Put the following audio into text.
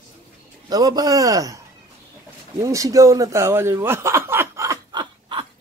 Tawa pa. Yung sigaw na tawa.